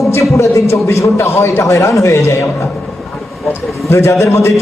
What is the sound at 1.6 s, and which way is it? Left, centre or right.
Speech, left.